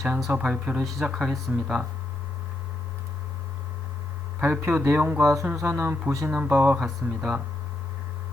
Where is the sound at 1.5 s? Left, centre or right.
Centre.